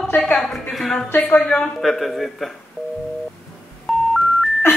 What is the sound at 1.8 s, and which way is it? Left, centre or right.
Speech, centre.